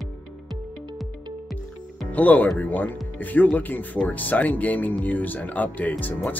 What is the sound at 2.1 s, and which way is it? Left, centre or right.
Speech, left.